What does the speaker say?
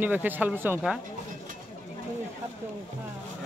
Ni bai khe sal bwswk wngkha?